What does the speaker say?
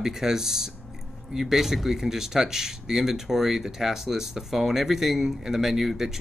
because you basically can just touch the inventory, the task list, the phone, everything in the menu that you